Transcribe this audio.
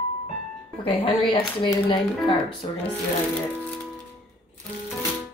Okay, Henry estimated 90 carbs, so we're gonna see what I get.